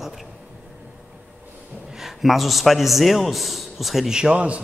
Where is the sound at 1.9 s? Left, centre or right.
Centre.